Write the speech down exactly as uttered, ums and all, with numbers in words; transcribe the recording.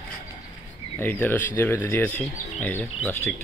এইটা রশি দিয়ে বেঁধে দিয়েছি, এই যে প্লাস্টিক।